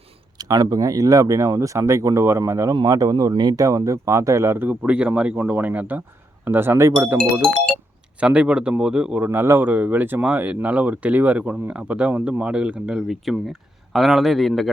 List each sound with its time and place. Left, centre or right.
0.3 s speech: right
1.5 s speech: right
2.6 s speech: right
4.5 s speech: right
4.8 s speech: centre; by 6.8 s right
6.8 s speech: right
7.4 s music: centre
8.2 s speech: centre
9.2 s speech: right
9.6 s speech: right
13.1 s a man's voice: centre